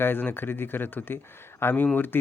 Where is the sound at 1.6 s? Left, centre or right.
Left.